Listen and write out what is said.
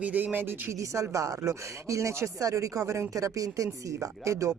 Dei medici di salvarlo, il necessario ricovero in terapia intensiva e dopo.